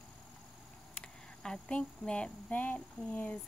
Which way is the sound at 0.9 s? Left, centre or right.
Centre.